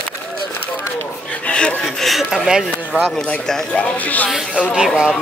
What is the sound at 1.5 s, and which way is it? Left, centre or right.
Speech, left.